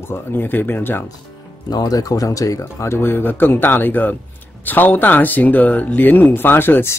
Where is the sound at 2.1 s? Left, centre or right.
Left.